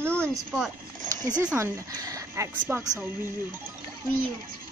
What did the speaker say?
Bloons Sport. Is this on Xbox or Wii U? Wii U.